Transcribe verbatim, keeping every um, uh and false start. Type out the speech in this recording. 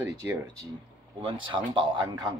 这里接耳机，我们长保安康。